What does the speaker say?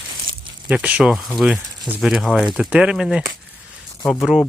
Якщо ви зберігаєте терміни обробки,